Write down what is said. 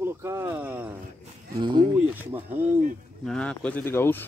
Colocar cuia, chimarrão. Ah, coisa de gaúcho.